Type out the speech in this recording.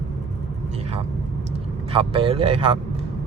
นี่ครับ ขับไปเรื่อยครับ